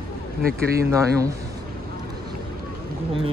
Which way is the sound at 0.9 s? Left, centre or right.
Centre.